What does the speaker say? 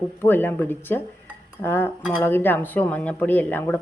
ഉപ്പും എല്ലാം പിടിച്ച് ആ മുളകിന്റെ അംശവും മഞ്ഞപ്പൊടിയും എല്ലാം കൂടെ.